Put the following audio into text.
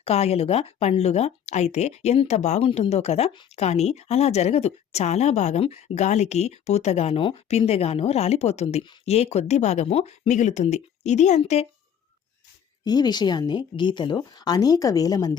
కాయలుగా పండ్లుగా అయితే ఎంత బాగుంటుందో కదా. కానీ అలా జరగదు. చాలా భాగం గాలికి పూతగానో పిందెగానో రాలిపోతుంది. ఏ కొద్ది భాగమో మిగులుతుంది. ఇది అంతే. ఈ విషయాన్నే గీతలో అనేక వేల మంది.